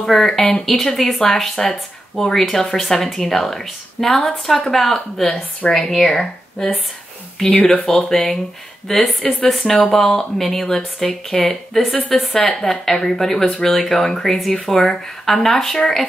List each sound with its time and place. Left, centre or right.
0.0 s speech: centre
5.2 s a woman's voice: left
5.7 s speech: centre